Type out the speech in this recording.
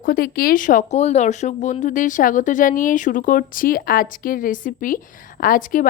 থেকে সকল দর্শক বন্ধুদের স্বাগত জানিয়ে শুরু করছি আজকের রেসিপি। আজকে।